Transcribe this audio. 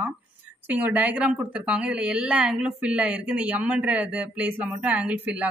So இங்கே ஒரு diagram கொடுத்துருக்காங்க. இதில் எல்லா ஆங்கிளும் ஃபில் ஆகிருக்கு. இந்த எம்ன்ற பிளேஸில் மட்டும் ஆங்கிள் ஃபில்.